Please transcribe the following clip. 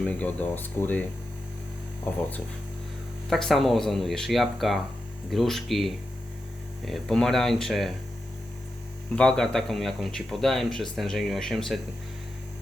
Go do skóry owoców. Tak samo ozonujesz jabłka, gruszki, pomarańcze. Waga taką, jaką Ci podałem, przy stężeniu 800.